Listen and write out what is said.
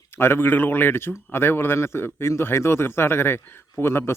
അവരുടെ വീടുകൾ കൊള്ളയടിച്ചു. അതേപോലെ തന്നെ ഹൈന്ദവ തീർത്ഥാടകരെ പോകുന്ന